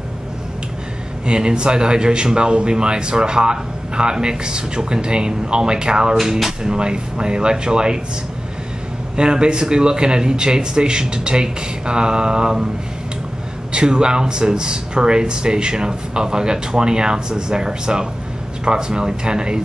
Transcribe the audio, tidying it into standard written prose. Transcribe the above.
And inside the hydration belt will be my sort of hot mix, which will contain all my calories and my electrolytes. And I'm basically looking at each aid station to take 2 ounces per aid station of I got 20 ounces there, so it's approximately 10 aid